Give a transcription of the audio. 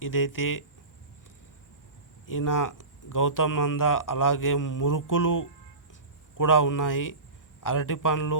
ఇదైతే ఈయన గౌతమ్ నంద. అలాగే మురుకులు కూడా ఉన్నాయి, అరటి పండ్లు.